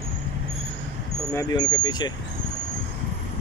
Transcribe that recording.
और मैं भी उनके पीछे।